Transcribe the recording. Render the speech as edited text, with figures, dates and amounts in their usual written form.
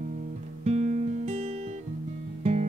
(no speech)